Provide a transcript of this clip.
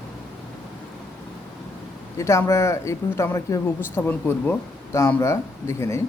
এই প্রশ্নটা আমরা কীভাবে উপস্থাপন করব তা আমরা দেখে নেই।